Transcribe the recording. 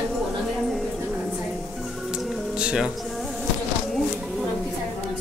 अच्छा।